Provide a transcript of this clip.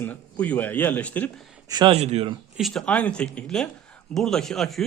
Bu yuvaya yerleştirip şarj ediyorum. İşte aynı teknikle buradaki aküyü